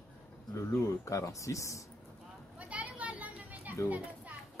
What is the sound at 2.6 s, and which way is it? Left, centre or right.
Children playing, centre.